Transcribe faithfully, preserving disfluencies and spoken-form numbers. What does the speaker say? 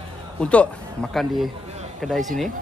Untuk makan di kedai sini.